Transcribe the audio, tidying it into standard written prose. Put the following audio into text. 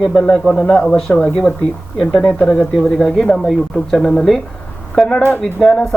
Bell ಐಕಾನನ್ನು ಅವಶ್ಯವಾಗಿ ಒತ್ತಿ. 8ನೇ ತರಗತಿಯವರಿಗಾಗಿ ನಮ್ಮ ಯೂಟ್ಯೂಬ್ ಚಾನಲ್ನಲ್ಲಿ ಕನ್ನಡ ವಿಜ್ಞಾನ.